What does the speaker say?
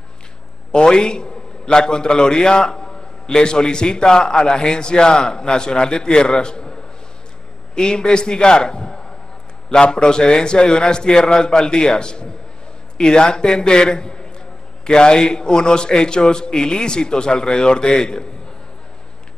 Hoy la Contraloría le solicita a la Agencia Nacional de Tierras investigar la procedencia de unas tierras baldías y da a entender que hay unos hechos ilícitos alrededor de ellas.